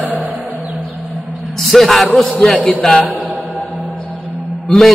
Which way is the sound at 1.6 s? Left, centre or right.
Centre.